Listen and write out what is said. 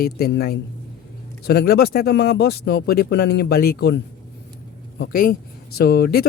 10 9. So naglabas na ito mga boss, no, pwede po na ninyo balikon. Okay? So dito